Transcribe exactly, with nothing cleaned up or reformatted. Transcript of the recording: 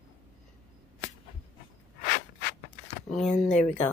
And there we go.